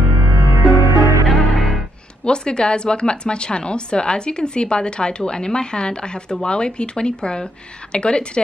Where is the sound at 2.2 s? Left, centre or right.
Left.